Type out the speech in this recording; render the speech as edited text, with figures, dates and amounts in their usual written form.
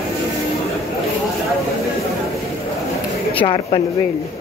4 Panvel.